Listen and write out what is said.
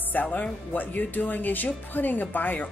Seller, what you're doing is you're putting a buyer